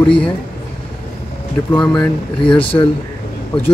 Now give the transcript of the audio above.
रही है, deployment, rehearsal और जो।